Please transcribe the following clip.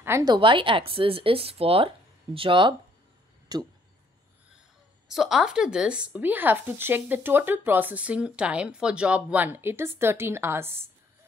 And the y-axis is for job 2. So after this, we have to check the total processing time for job 1. It is 13 hours.